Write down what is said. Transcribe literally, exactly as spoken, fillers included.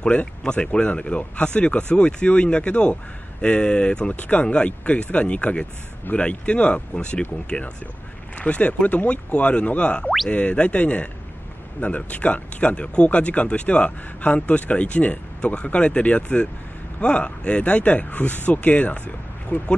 これね、まさにこれなんだけど、撥水力がすごい強いんだけど、えー、その期間がいっかげつからにかげつぐらいっていうのはこのシリコン系なんですよ。そしてこれともういっこあるのが、えー、大体ね、なんだろう、期間、期間というか効果時間としては半年からいちねんとか書かれてるやつは、えー、大体フッ素系なんですよ。これ、これ。